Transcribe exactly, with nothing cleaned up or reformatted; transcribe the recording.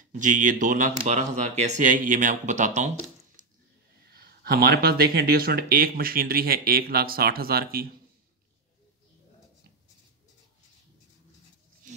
जी ये दो लाख बारह हज़ार कैसे आई ये मैं आपको बताता हूँ। हमारे पास देखें डियर स्टूडेंट एक मशीनरी है एक लाख साठ हज़ार की।